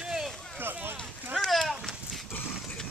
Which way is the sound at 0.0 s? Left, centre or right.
Centre.